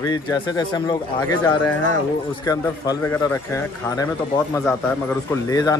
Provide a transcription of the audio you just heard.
अभी जैसे जैसे हम लोग आगे जा रहे हैं वो उसके अंदर फल वगैरह रखे हैं, खाने में तो बहुत मज़ा आता है, मगर उसको ले जाने।